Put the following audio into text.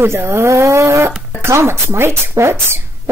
The comments, mate. What?